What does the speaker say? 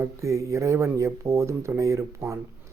உனக்கு இறைவன் எப்போதும் துணையிருப்பான்.